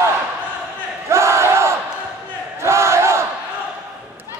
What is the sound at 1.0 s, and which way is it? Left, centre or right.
Battle cry, right.